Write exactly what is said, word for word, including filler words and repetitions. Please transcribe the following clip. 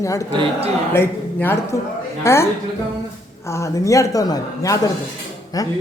ഞാൻ എടുത്തു പ്ലേറ്റ്, ഞാൻ എടുത്തു. ഏ, ആ, അത് നീ എടുത്തു തന്നാൽ ഞാൻ അതെടുത്തു. ഏ.